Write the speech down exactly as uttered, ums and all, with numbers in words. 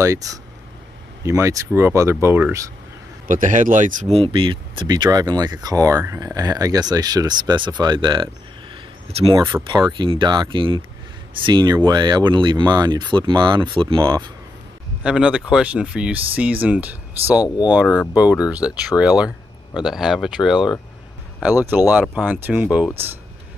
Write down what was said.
Lights, you might screw up other boaters. But the headlights won't be to be driving like a car. I, I guess I should have specified that. It's more for parking, docking, seeing your way. I wouldn't leave them on. You'd flip them on and flip them off. I have another question for you seasoned saltwater boaters that trailer or that have a trailer. I looked at a lot of pontoon boats.